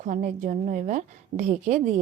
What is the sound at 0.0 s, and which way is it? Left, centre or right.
A woman's voice, right.